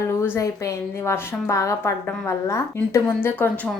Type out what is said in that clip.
Loose అయిపోయింది. వర్షం బాగా పడడం వల్ల ఇంటి ముందు కొంచెం.